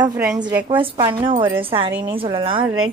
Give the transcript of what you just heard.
Friends request பண்ண ஒரு சாரின்னே சொல்லலாம். ரெட்.